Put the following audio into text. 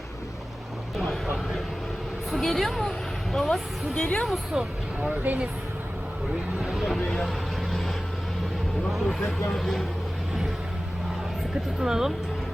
Su geliyor mu? Baba, su geliyor mu su? Deniz. Sıkı tutunalım.